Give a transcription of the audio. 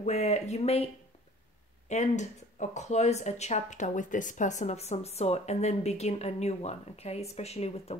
Where you may end or close a chapter with this person of some sort and then begin a new one, okay? Especially with the